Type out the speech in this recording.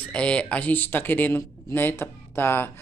A gente tá querendo, né, tá.